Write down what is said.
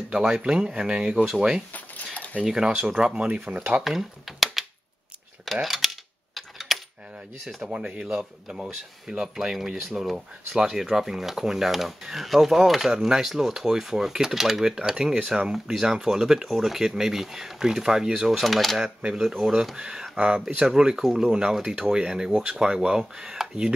The light blink and then it goes away. And you can also drop money from the top in, just like that. And this is the one that he loved the most. He loved playing with this little slot here, dropping a coin down now. Overall, it's a nice little toy for a kid to play with. I think it's designed for a little bit older kid, maybe 3 to 5 years old, something like that, maybe a little older. It's a really cool little novelty toy and it works quite well. You